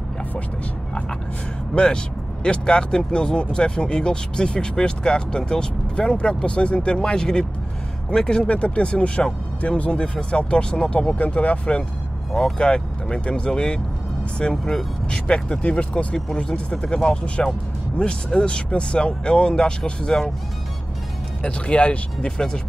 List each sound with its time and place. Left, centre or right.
2.4 s speech: centre
12.3 s speech: centre
12.5 s speech: centre
21.4 s speech: centre